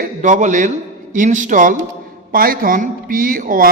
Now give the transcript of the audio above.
L install Python PYTHON।